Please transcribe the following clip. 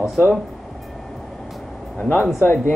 Also, I'm not inside game.